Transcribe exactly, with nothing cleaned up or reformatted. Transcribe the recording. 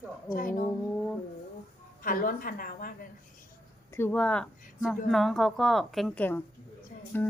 โอ้ ใช่น้องโอ้โหผ่านร้อนผ่านหนาวมากเลยนะ ถือว่าน้องน้องเขาก็เก่ง ใช่ ๆอื